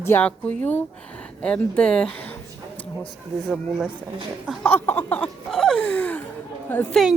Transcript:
Дякую. And, господи, забулася вже. Thank.